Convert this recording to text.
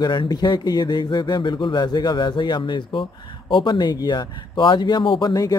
Guarantee है कि ये देख सकते हैं बिल्कुल वैसे का वैसा ही, हमने इसको ओपन नहीं किया। तो आज भी हम ओपन नहीं।